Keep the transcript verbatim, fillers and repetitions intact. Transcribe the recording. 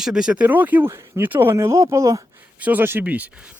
Більше десяти років, нічого не лопало, все зашибісь.